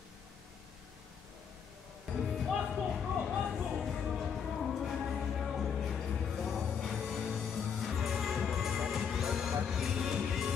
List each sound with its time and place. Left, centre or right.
2.1 s music: centre